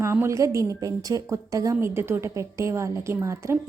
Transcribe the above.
మామూలుగా దీన్ని పెంచే కొత్తగా మిద్దె తోట పెట్టే వాళ్ళకి మాత్రం.